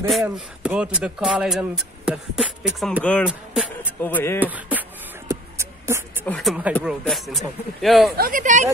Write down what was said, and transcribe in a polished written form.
Then go to the college and pick some girl over here. Okay, my bro, that's enough. Yo. Okay, thank.